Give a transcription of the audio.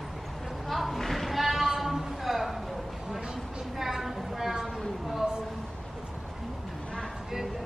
Look up, round circle. Try not to look down at the ground and hold. That's good.